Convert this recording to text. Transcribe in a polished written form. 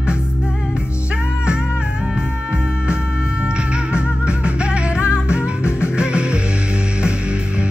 Special, but I'm a creep.